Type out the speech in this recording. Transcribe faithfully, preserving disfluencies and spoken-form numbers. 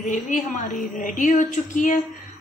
Gravy हमारी ready हो चुकी है।